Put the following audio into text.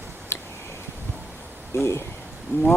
Et moi,